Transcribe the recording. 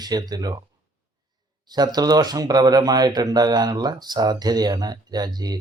വിഷയത്തിലോ ശത്രുദോഷം പ്രബലമായിട്ടുണ്ടാകാനുള്ള സാധ്യതയാണ്.